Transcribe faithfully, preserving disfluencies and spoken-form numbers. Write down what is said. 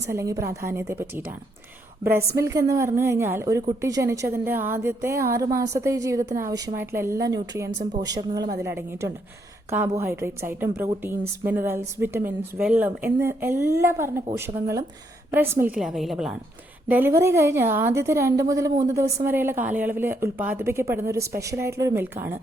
അല്ലെങ്കിൽ പ്രാധാന്യത്തെ പറ്റിയിട്ടാണ്. ബ്രസ്റ്റ് മിൽക്ക് എന്ന് പറഞ്ഞു കഴിഞ്ഞാൽ ഒരു കുട്ടി ജനിച്ചതിൻ്റെ ആദ്യത്തെ ആറ് മാസത്തെ ജീവിതത്തിന് ആവശ്യമായിട്ടുള്ള എല്ലാ ന്യൂട്രിയൻസും പോഷകങ്ങളും അതിലടങ്ങിയിട്ടുണ്ട്. കാർബോഹൈഡ്രേറ്റ്സ് ആയിട്ടും proteins, minerals, vitamins, വെള്ളം എന്ന് എല്ലാ പറഞ്ഞ പോഷകങ്ങളും ബ്രസ്റ്റ് മിൽക്കിൽ അവൈലബിൾ ആണ്. ഡെലിവറി കഴിഞ്ഞ് ആദ്യത്തെ രണ്ട് മുതൽ മൂന്ന് ദിവസം വരെയുള്ള കാലയളവിൽ ഉൽപ്പാദിപ്പിക്കപ്പെടുന്ന ഒരു സ്പെഷ്യൽ ആയിട്ടുള്ളൊരു മിൽക്കാണ്.